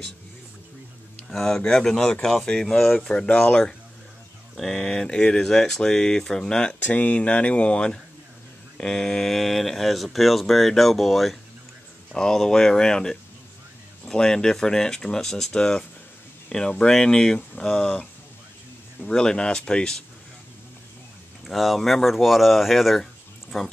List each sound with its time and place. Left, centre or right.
1.3 s speech: centre
6.8 s speech: left; by 11.3 s centre
12.2 s speech: centre
21.5 s speech: centre